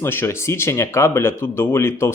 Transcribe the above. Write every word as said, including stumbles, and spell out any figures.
Що січення кабеля тут доволі товсте.